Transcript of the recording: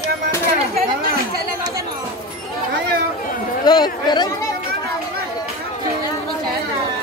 Loh, bareng.